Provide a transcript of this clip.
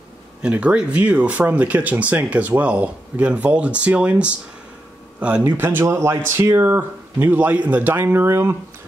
And a great view from the kitchen sink as well. Again, vaulted ceilings, new pendulant lights here, new light in the dining room.